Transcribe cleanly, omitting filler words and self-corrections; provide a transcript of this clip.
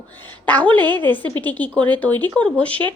তাহলে রেসিপিটি কি করে তৈরি করব সে।